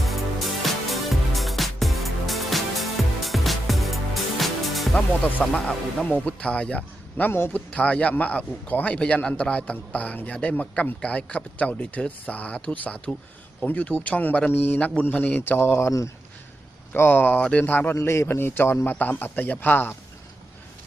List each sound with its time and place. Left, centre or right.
0.0 s music: centre
5.4 s a man's voice: centre
7.7 s a man's voice: centre
16.9 s a man's voice: left
17.9 s a man's voice: left